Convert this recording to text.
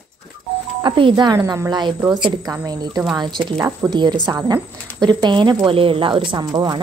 അപ്പോൾ ഇതാണ് നമ്മൾ ഐബ്രോസ് എടുക്കാൻ വേണ്ടിയിട്ട് വാങ്ങിച്ചിട്ടുള്ള പുതിയൊരു സാധനം. ഒരു പേന പോലെയുള്ള ഒരു സംഭവമാണ്.